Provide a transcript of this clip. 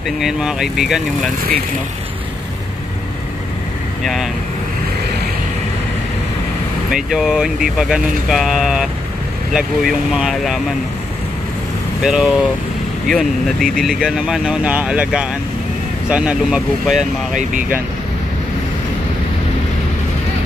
Ngayon mga kaibigan yung landscape, no. Yan. Medyo hindi pa ganun ka lago yung mga halaman, no? Pero yun, nadidiligan naman, no? Naaalagaan. Sana lumago pa yan mga kaibigan.